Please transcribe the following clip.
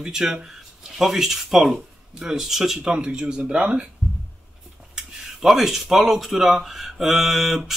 Mianowicie Powieść w polu. To jest trzeci tom tych dzieł zebranych. Powieść w polu, która